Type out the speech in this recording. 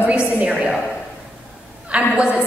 Brief scenario. I wasn't